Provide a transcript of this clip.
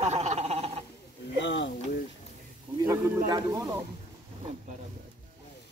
Nah, wis. Mungkin aku berkadu molo.